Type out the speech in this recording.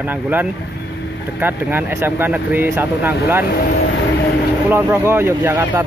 Nanggulan, dekat dengan SMK Negeri 1 Nanggulan, Kulon Progo, Yogyakarta.